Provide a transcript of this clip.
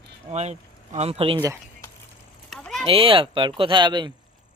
આમ ફરીને જા. એ ભડકો થાય ભાઈ.